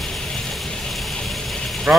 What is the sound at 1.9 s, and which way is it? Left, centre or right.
Speech, right.